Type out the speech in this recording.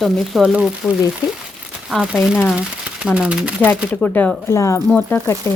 9 సోళ్ళు ఉప్పు వేసి ఆ పైన మనం జాకెట్ గుడ్డ ఇలా మూత కట్టే.